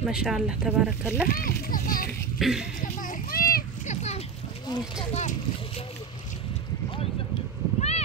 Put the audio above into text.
ማሻአላህ ተባረከላህ።